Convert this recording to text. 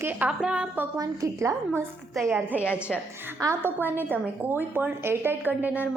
કે આપણા આ પકવાન કેટલા મસ્ત તૈયાર થયા છે. આ પકવાનને તમે કોઈ પણ એરટાઇટ કન્ટેનરમાં